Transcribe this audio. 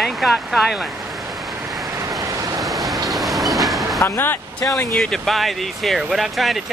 Bangkok, Thailand. I'm not telling you to buy these here. What I'm trying to tell